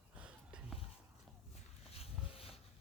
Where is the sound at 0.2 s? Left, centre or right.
Right.